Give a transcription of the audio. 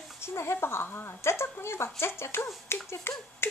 신아 해봐. 짜짜꿍 해봐. 짜짜꿍, 짜짜꿍.